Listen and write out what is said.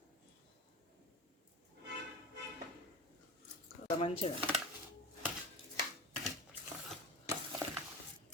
మంచిగా.